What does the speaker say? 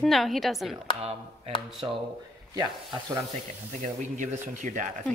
No, he doesn't. You know, and so, yeah, that's what I'm thinking. I'm thinking that we can give this one to your dad. I think.